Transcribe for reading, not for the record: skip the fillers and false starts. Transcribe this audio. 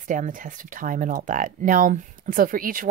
Stand the test of time and all that. Now, so for each